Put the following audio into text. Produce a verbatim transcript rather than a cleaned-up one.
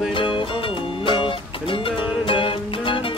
They know, oh no. Na, na, na, na.